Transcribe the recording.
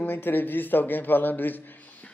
Uma entrevista, alguém falando isso.